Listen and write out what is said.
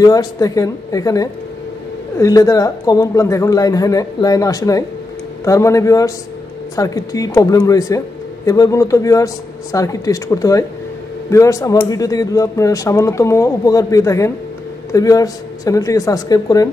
Viewers দেখেন, এখানে relay দ্বারা কমন প্রান্তে এখন লাইন হয় নাই, লাইন আসে নাই, তার মানে ভিউয়ার্স সার্কিটটি প্রবলেম রয়েছে। এবার মূলত viewers circuit test করতে হয়। ভিউয়ার্স, আমার ভিডিও থেকে যদি আপনারা সামান্যতম উপকার পেয়ে থাকেন তো ভিউয়ার্স চ্যানেলটিকে সাবস্ক্রাইব করেন।